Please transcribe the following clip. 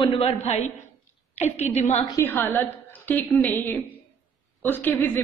मुनव्वर भाई, इसकी दिमागी हालत ठीक नहीं है, उसके भी।